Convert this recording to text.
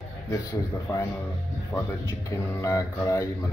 This is the final for the chicken karahi.